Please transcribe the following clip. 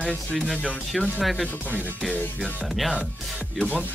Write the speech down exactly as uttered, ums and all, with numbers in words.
할 수 있는 좀 쉬운 트랙을 조금 이렇게 드렸다면, 이번.